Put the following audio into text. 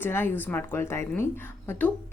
Use ಮಾಡ್ಕೊಳ್ತಾ ಇದ್ದೀನಿ ಮತ್ತು.